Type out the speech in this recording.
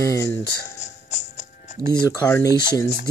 And these are carnations.